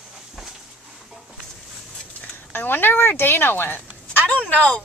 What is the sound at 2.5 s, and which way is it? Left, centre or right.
Speech, left.